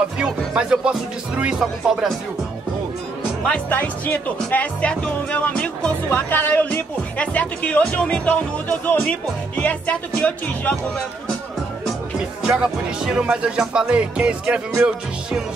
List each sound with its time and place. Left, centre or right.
0.2 s music: centre
3.4 s speech: centre
6.0 s speech: left
12.4 s music: centre